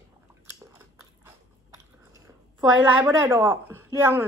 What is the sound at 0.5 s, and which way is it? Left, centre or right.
Biting, centre.